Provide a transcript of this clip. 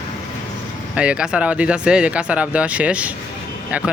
এই যে কাঁচা রাবা দিতেছে, এই যে কাঁচা রাব দেওয়া শেষ এখন।